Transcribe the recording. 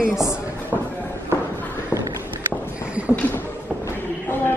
Nice.